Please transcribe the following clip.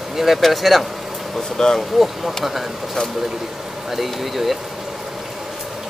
Ini level sedang. Level sedang. Wah, mantap sambalnya jadi ada hijau-hijau ya.